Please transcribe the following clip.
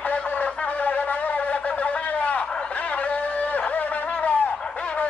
Se ha convertido en la ganadora de la categoría libre femenina. Y